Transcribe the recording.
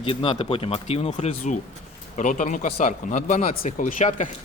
Під'єднати потім активну фрезу, роторну косарку на 12 колищатках.